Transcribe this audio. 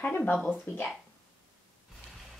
Kind of bubbles we get.